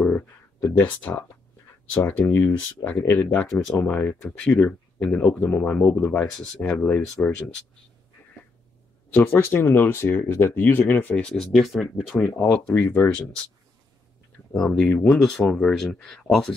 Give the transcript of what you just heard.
The desktop. So I can edit documents on my computer and then open them on my mobile devices and have the latest versions. So the first thing to notice here is that the user interface is different between all three versions. The Windows Phone version offers